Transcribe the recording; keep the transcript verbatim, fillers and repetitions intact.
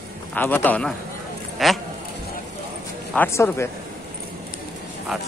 आप बताओ ना। है आठ सौ रुपये, आठ।